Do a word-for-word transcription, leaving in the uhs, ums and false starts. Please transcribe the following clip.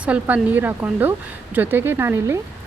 ಸ್ವಲ್ಪ ನೀರು ಹಾಕ್ಕೊಂಡು ಜೊತೆಗೆ ನಾನಿಲ್ಲಿ.